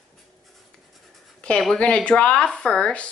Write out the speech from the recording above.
Okay, we're going to draw first.